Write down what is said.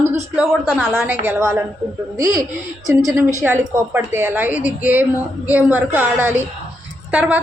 దృష్టిలో కూడా తను అలానే గెలవాలనుకుంటుంది. చిన్న చిన్న విషయాలకి కోప్పడితే ఎలా? ఇది గేమ్ వరకు ఆడాలి. తర్వాత.